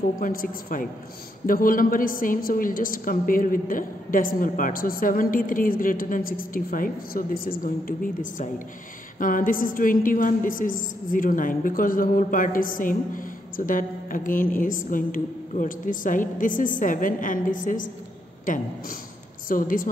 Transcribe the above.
4.65. The whole number is same, so we'll just compare with the decimal part. So 73 is greater than 65, so this is going to be this side. This is 21, this is 09, because the whole part is same, so that again is going to towards this side. This is 7 and this is 10, so this